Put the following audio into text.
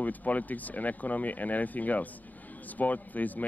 With politics and economy and anything else. Sport is